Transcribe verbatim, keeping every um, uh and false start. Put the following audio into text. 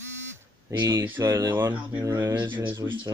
The slightly one.